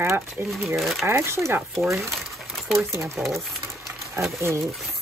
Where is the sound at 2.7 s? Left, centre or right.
Right.